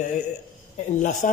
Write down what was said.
Enlazando.